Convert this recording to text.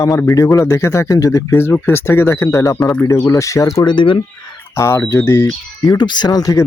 আমার ভিডিওগুলো দেখে থাকেন, যদি ফেসবুক পেজ থেকে দেখেন তাহলে আপনারা ভিডিওগুলো শেয়ার করে দিবেন, আর যদি ইউটিউব চ্যানেল থেকে।